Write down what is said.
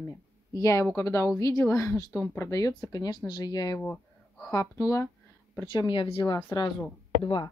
Я его когда увидела, что он продается, конечно же, я его хапнула. Причем я взяла сразу два.